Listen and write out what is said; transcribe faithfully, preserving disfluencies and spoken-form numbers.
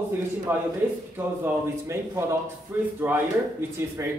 Ilshin Biobase because of its main product, freeze dryer, which is very